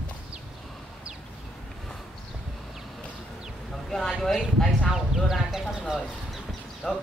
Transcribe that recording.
Còn kia ai chú ý, tay sau đưa ra cái sát người. Đúng.